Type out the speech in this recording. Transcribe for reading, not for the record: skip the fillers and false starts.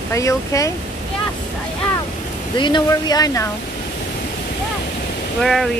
Are you okay? Yes, I am. Do you know where we are now? Yes. Where are we?